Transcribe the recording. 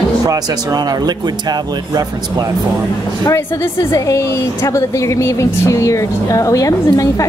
Processor on our liquid tablet reference platform. All right, so this is a tablet that you're going to be giving to your OEMs and manufacturers.